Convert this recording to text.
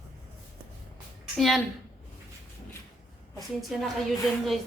Ayan. Pasensya na kayo dyan, guys.